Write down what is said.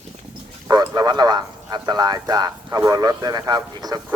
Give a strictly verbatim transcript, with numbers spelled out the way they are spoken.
โปรดระมัดระวังอันตรายจากขบวนรถด้วยนะครับ อีกสักครู่